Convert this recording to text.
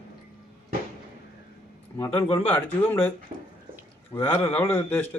Mutton குழம்பு அடிச்சுக்கவே முடியாது, வேறு லெவலில் டேஸ்ட்டு.